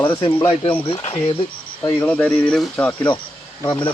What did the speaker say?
വളരെ സിമ്പിളായിട്ട് നമുക്ക് ഏത് തൈകളും ഇതേ രീതിയിൽ ചാക്കിലോ ഡ്രമ്മിലോ.